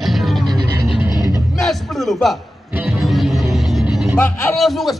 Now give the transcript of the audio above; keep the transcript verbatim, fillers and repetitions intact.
Més, va. Va, ara les dues.